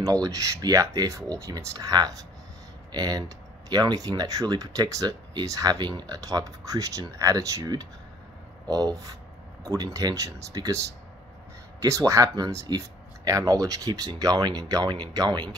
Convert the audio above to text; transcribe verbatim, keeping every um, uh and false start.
Knowledge should be out there for all humans to have. And the only thing that truly protects it is having a type of Christian attitude of good intentions. Because guess what happens if our knowledge keeps on going and going and going?